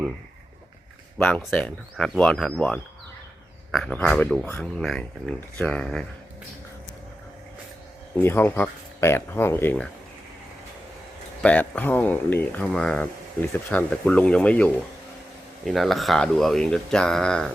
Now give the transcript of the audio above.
บางแสนหาดวอนหาดวอน อ่ะเราพาไปดูข้างในกันจ้า มีห้องพัก8ห้องเองนะ8ห้องนี่เข้ามา reception แต่คุณลุงยังไม่อยู่ นี่นะราคาดูเอาเองนะจ้า